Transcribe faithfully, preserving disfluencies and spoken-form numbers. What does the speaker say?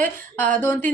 दोन तीन.